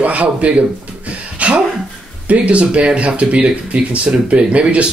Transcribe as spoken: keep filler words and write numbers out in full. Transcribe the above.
How big a how big does a band have to be to be considered big? Maybe just.